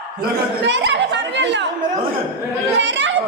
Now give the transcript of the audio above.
വരാന്ന് പറഞ്ഞല്ലോ, വരാന്ന്.